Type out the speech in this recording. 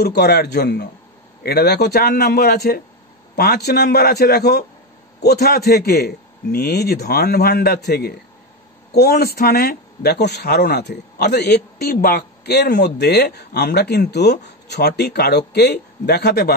করার জন্য। এটা দেখো 4 নম্বর আছে। 5 নম্বর আছে দেখো, কোথা থেকে? নিজ ধন ভাণ্ডার থেকে। কোন স্থানে? দেখো সারনাথে। অর্থাৎ একটি বাক্যের মধ্যে আমরা কিন্তু 6টি কারককেই দেখাতে পারব।